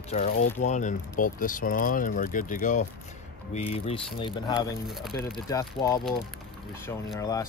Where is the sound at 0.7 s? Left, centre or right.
Left.